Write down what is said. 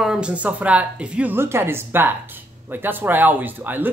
Arms and stuff like that. If you look at his back, like that's what I always do. I look